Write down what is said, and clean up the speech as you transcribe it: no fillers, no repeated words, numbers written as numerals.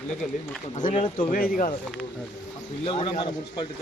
అసలు నేను తొవ్వే ఇది కాదు అసలు. పిల్ల కూడా మన మున్సిపాలిటీ.